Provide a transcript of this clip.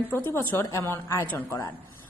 প্রতি বছর এমন আয়োজন করার।